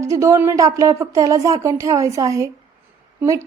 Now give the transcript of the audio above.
अगदी 2 मिनिट आपल्याला फक्त याला झाकण ठेवायचं आहे. मीठ.